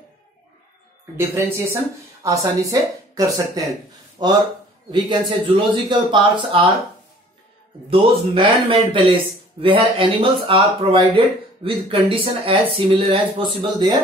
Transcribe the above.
Differentiation आसानी से कर सकते हैं। और we can say zoological parks are those man made place where animals are provided with condition as similar as possible their।